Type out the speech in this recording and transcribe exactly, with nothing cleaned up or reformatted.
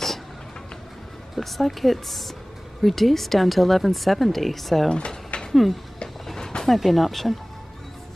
Looks like it's reduced down to eleven seventy, so hmm, might be an option.